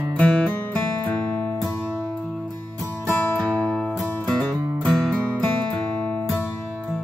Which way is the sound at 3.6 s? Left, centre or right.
Left.